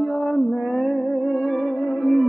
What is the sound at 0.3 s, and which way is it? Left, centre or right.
Music, centre.